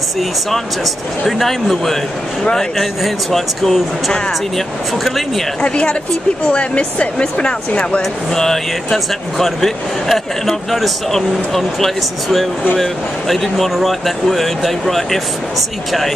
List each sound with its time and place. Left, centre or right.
1.2 s speech: centre
3.0 s speech: centre
5.0 s speech: centre
5.6 s speech: left
8.4 s speech: centre